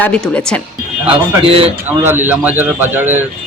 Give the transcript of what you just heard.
দাবি তুলেছেন। আজকে আমরা নিলামবাজারের বাজারের